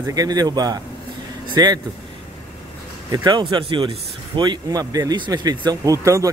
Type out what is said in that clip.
Você quer me derrubar, certo? Então, senhoras e senhores, foi uma belíssima expedição. Voltando.